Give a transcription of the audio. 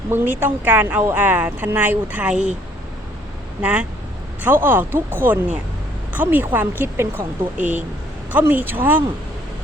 มึงนี่ต้องการเอาทนายอุทัย นะเขาออกทุกคนเนี่ยเขามีความคิดเป็นของตัวเองเขามีช่อง